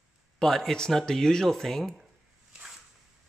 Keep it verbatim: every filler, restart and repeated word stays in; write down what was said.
But it's not the usual thing.